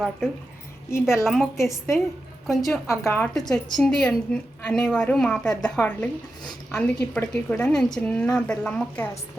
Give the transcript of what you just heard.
ఘాటు. ఈ బెల్లం ముక్కేస్తే కొంచెం ఆ ఘాటు చచ్చింది అనేవారు మా పెద్దవాళ్ళు. అందుకే ఇప్పటికీ కూడా నేను చిన్న బెల్లం ముక్క వేస్తాను.